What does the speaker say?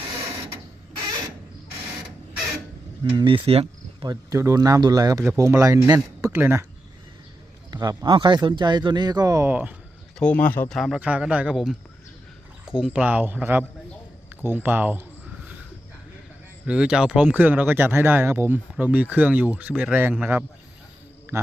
มีเสียงพอจะโดนน้ำโดนอะไรครับแต่พวงมาลัยแน่นปึ๊กเลยนะครับเอาใครสนใจตัวนี้ก็โทรมาสอบถามราคาก็ได้ครับผม โครงเปล่านะครับ โครงเปล่า หรือจะเอาพร้อมเครื่องเราก็จัดให้ได้นะครับผมเรามีเครื่องอยู่ 11 แรงนะครับ